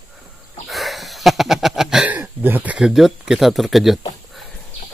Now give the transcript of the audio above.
Dia terkejut, kita terkejut.